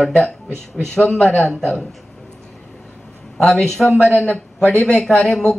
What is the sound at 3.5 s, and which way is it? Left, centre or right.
Speech, centre.